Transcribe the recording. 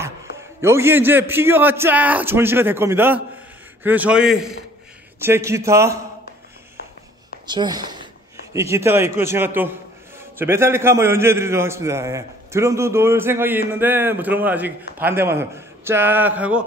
여기에 이제 피규어가 쫙 전시가 될 겁니다. 그래서 제 기타, 이 기타가 있고요. 제가 또 메탈리카 한번 연주해 드리도록 하겠습니다. 예. 드럼도 놓을 생각이 있는데 뭐 드럼은 아직 반대만 쫙 하고.